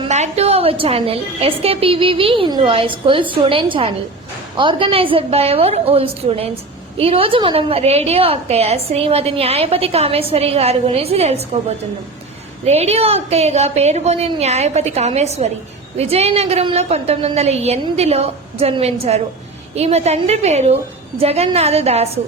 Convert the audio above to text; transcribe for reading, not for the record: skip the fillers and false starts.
Back to our channel SKPVV Hindu High School student channel, organized by our old students. ఈరోజు మనం radio అక్కయ్య శ్రీమతి న్యాయపతి కామేశ్వరి గారి గురించి తెలుసుకోబోతున్నాం. రేడియో అక్కయ్యగా పేరు పొందిన న్యాయపతి కామేశ్వరి విజయనగరంలో 1908లో జన్మించారు. ఈమె తండ్రి పేరు జగన్నాథ దాసు.